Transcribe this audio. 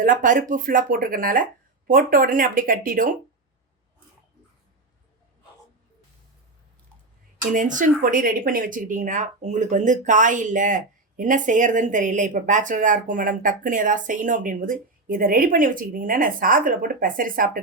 இதெல்லாம் பருப்பு ஃபுல்லாக போட்டிருக்கனால போட்ட உடனே அப்படியே கட்டிடும். இந்த இன்ஸ்டன்ட் பொடி ரெடி பண்ணி வச்சுக்கிட்டிங்கன்னா உங்களுக்கு வந்து காய் இல்லை, என்ன செய்யறதுன்னு தெரியல, இப்போ பேச்சுலராக இருக்கும் மேடம், டக்குன்னு ஏதாவது செய்யணும் அப்படின்போது இதை ரெடி பண்ணி வச்சுக்கிட்டிங்கன்னா நான் சாதத்தில் போட்டு பெசரி சாப்பிட்டு.